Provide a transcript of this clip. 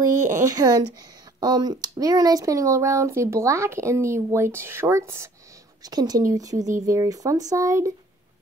And very nice painting all around. The black and the white shorts, which continue to the very front side.